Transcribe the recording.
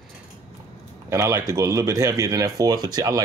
And I like to go a little bit heavier than that fourth. I like